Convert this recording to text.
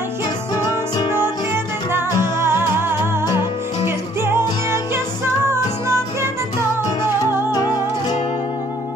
Jesús no tiene nada. Quien tiene a Jesús lo tiene todo.